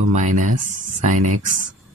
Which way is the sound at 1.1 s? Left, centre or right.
Right.